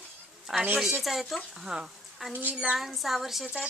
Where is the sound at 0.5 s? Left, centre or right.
Centre.